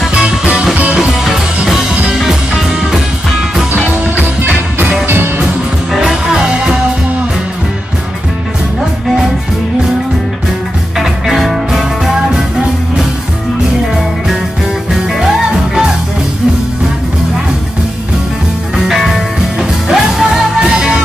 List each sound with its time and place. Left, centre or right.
4.2 s music: right
5.9 s music: centre
11.0 s music: centre
19.6 s music: centre